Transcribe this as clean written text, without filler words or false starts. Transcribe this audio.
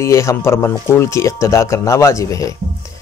हम पर मनकूल की इक़्तिदा करना वाजिब है।